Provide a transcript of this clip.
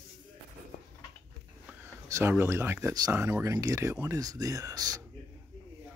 So I really like that sign. We're going to get it. What is this?